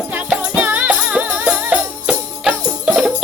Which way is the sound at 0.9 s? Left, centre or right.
Centre.